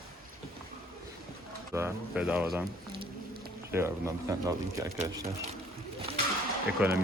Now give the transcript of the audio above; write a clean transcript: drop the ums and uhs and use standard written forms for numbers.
Da bedavadan şey var, bundan bir tane daha alayım ki arkadaşlar. Ekonomi.